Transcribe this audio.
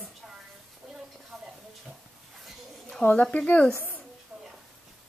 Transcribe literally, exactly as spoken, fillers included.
We like to call that neutral. Hold up your goose. Yeah.